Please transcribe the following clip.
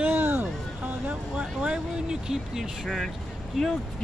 No. Oh, why wouldn't you keep the insurance? Do you know?